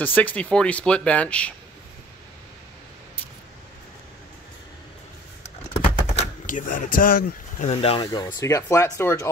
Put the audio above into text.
A 60-40 split bench. Give that a tug, and then down it goes. So you got flat storage.